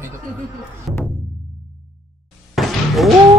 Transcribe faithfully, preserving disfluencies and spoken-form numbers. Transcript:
Oh.